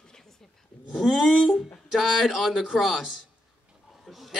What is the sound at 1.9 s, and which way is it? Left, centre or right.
Speech, centre.